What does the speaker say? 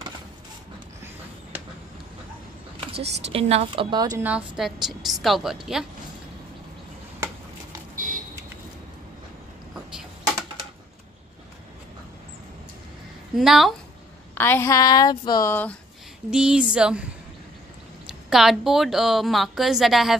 Just enough, about enough that it's covered. Yeah. Okay. Now I have these cardboard markers that I have